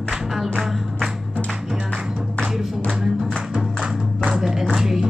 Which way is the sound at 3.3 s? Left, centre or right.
Right.